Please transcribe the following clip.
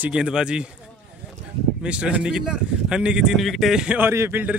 अच्छी गेंदबाजी मिस्टर हन्नी की 3 विकेटें और ये फील्डर।